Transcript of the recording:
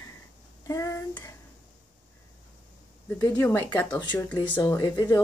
And the video might cut off shortly, so if it